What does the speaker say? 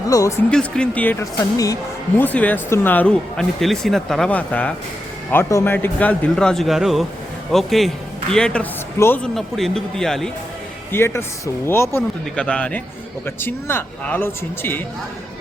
లో single screen theatres అన్నీ మూసివేస్తున్నారు అని తెలిసిన తర్వాత ఆటోమేటిక్గా దిల్ రాజు గారు okay, theatres close ఉన్నప్పుడు ఎందుకు తీయాలి, థియేటర్స్ ఓపెన్ ఉంటుంది కదా అని ఒక చిన్న ఆలోచించి.